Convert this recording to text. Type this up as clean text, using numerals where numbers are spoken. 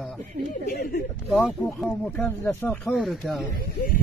باوک و قەوم و کەس لەسەر قەورتە.